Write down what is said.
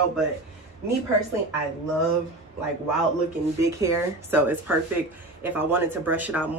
But me personally, I love like wild looking big hair, so it's perfect. If I wanted to brush it out more.